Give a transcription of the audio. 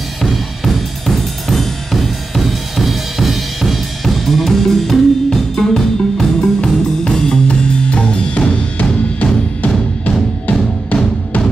(no speech)